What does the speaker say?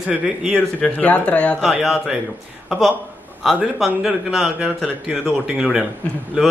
ഈ ഒരു സിറ്റുവേഷൻ യാത്രയായിരിക്കും. അപ്പോൾ അതിൽ പങ്കെടുക്കുന്ന ആൾക്കാരെ സെലക്ട് ചെയ്യുന്നത് വോട്ടിങ്ങിലൂടെയാണ്.